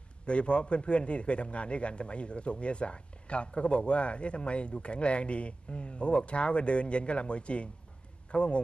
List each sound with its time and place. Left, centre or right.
0.3 s a man's voice: left